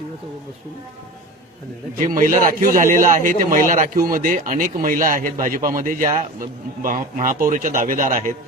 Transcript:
जे महिला राखीव झालेलं आहे, ते महिला राखीवमध्ये अनेक महिला आहेत भाजपामध्ये ज्या महापौराच्या दावेदार आहेत.